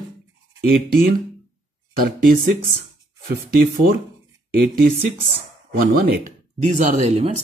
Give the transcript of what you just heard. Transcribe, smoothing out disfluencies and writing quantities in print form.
18, 36, 54, 86, 118. These are the elements.